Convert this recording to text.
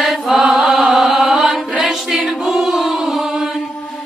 Ștefan, creștin bun.